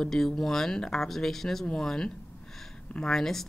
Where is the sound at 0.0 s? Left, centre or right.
Centre.